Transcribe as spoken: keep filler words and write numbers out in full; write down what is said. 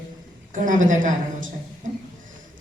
ઘણા બધા કારણો છે.